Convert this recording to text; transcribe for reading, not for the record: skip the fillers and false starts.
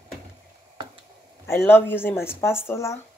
I love using my spatula.